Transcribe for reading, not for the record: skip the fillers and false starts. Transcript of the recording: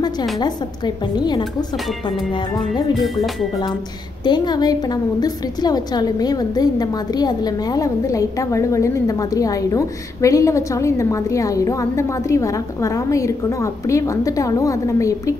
நம்ம சேனலை சப்ஸ்கிரைப் பண்ணி எனக்கும் சப்போர்ட் பண்ணுங்கள். வாங்க வீடியோக்குள்ளே போகலாம். தேங்காவை இப்போ நம்ம வந்து ஃப்ரிட்ஜில் வச்சாலுமே வந்து இந்த மாதிரி அதில் மேலே வந்து லைட்டாக வழுவழுன்னு இந்த மாதிரி ஆகிடும். வெளியில் வச்சாலும் இந்த மாதிரி ஆகிடும். அந்த மாதிரி வராமல் இருக்கணும். அப்படியே வந்துட்டாலும் அதை நம்ம எப்படி